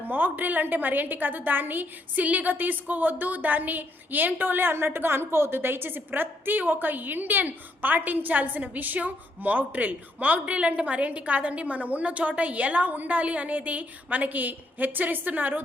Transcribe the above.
Mock drill అంటే మరేంటి కాదు, దాన్ని సిల్లీగా తీసుకోవద్దు, దాన్ని ఏంటోలే అన్నట్టుగా అనుకోవద్దు. దయచేసి ప్రతి ఒక్క ఇండియన్ పాటించాల్సిన విషయం mock drill. Mock drill అంటే మరేంటి కాదండి, మనం ఉన్న చోట ఎలా ఉండాలి అనేది మనకి హెచ్చరిస్తున్నారు.